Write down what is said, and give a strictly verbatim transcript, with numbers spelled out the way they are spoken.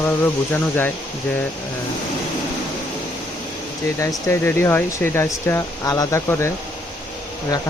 ভালোভাবে বোঝানো যায় যে যে ডাইসটাই রেডি হয় সেই ডাইসটা আলাদা করে রাখা।